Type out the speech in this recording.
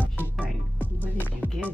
She's like, what did you give?